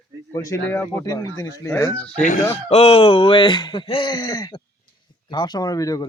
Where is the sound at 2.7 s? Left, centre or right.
Left.